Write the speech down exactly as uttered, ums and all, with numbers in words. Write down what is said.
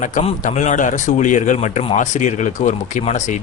வணக்கம். தமிழ்நாடு அரசு ஊழியர்கள் மற்றும் ஆசிரியர்களுக்கு ஒரு முக்கியமான செய்தி.